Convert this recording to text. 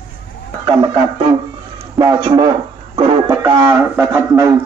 កម្មការទូកបាទឈ្មោះគរុបកាដែលស្ថិតនៅ។